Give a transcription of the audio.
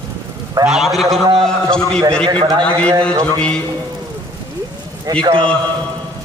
मैं आग्रह करूंगा जो भी बैरिकेड बनाई गई है, जो भी एक।